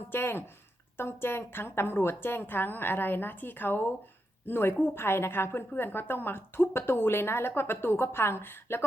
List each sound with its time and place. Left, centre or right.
0.1 s a woman's voice: left